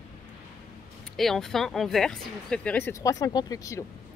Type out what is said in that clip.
Et enfin, en vert, si vous préférez, c'est 3,50 le kilo.